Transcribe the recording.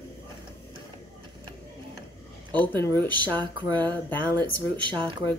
Open root chakra, balance root chakra,